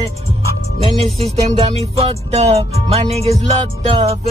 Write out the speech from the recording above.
Man, this system got me fucked up. My niggas locked up.